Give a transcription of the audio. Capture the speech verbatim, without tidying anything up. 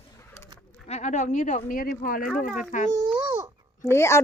เอาเอาดอกนี้ดอกนี้นี่พอแล้วลูกเอาไปพัด นี่เอา